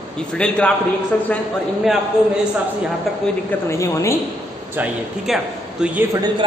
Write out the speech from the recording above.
ये Friedel Crafts reactions हैं और इनमें आपको मेरे हिसाब से यहाँ तक कोई दिक्कत नहीं होनी चाहिए, ठीक है। तो ये फ्रीडल।